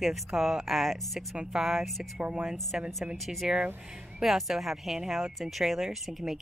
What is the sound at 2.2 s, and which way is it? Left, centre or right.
Speech, right.